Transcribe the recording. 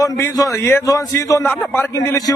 B zone, A zone, C zone आपल्या parking दिली.